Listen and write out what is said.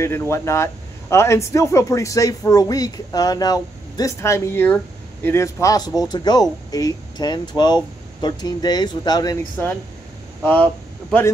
And whatnot, and still feel pretty safe for a week. Now, this time of year, it is possible to go 8, 10, 12, 13 days without any sun. But in